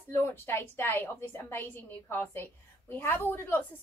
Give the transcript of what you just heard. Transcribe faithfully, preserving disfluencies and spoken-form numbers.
Launch day today of this amazing new car seat. We have ordered lots of